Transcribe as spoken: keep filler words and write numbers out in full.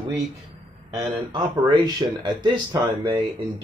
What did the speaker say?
Week, and an operation at this time may